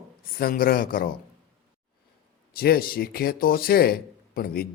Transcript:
સંગ્રહ કરો. જે શીખે તો છે પણ.